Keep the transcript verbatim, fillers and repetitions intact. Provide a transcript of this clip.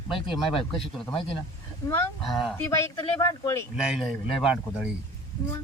माहिती आहे माय बाई कशी तुला तर माहिती आहे ना. मग हा. ती बाई एक तर लय भांडकोळी. लय लय लय भांड कुदळी. मग.